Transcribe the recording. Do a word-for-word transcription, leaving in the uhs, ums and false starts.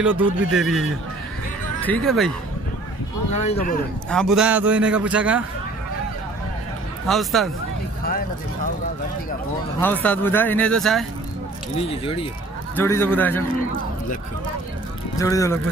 Kilo दूध भी दे रही है ये। ठीक है भाई। हाँ ॿुधायां थो, इन खां पुछा कयां। हाँ उस्ताद, हाँ उस्ताद ॿुधाए इन जो छा आहे? इन जी जोड़ी जोड़ी जो ॿुधाए छॾ। लख। जोड़ी जो लख।